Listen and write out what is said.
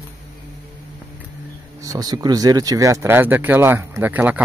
Só se o cruzeiro estiver atrás daquela.